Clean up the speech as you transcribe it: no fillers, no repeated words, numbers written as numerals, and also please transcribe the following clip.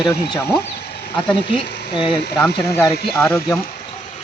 నిర్వహించాము. అతనికి రామ్ చరణ్ గారికి ఆరోగ్యం.